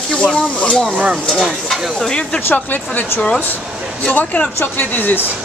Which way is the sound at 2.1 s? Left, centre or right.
Left.